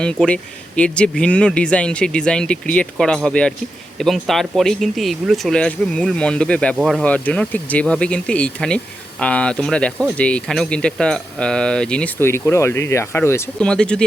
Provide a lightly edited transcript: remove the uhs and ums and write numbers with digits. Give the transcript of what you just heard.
করে এর যে ভিন্ন ডিজাইন, সেই ডিজাইনটি ক্রিয়েট করা হবে আর কি। এবং তারপরেই কিন্তু এইগুলো চলে আসবে মূল মণ্ডপে ব্যবহার হওয়ার জন্য। ঠিক যেভাবে কিন্তু এইখানে তোমরা দেখো যে এইখানেও কিন্তু একটা জিনিস তৈরি করে অলরেডি রাখা রয়েছে। তোমাদের যদি